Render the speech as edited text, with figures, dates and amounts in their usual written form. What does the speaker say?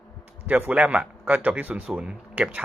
เจอฟูแล่มอ่ะก็จบที่ 0-0 เก็บ